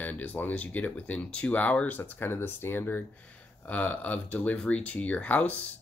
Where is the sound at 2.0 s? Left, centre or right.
Left.